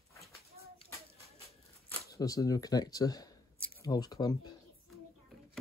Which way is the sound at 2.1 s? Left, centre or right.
Centre.